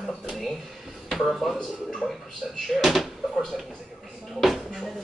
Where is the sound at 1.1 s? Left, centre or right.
Centre.